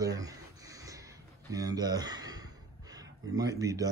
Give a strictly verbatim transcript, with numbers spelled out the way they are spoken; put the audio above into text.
And uh, we might be done.